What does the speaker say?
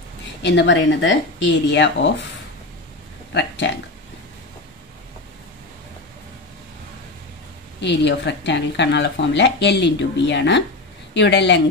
എന്ന് പറയുന്നത് area of rectangle. Area of rectangle കാണാനുള്ള formula L into B ആണ്. ഇവിടെ ലെങ്ത്.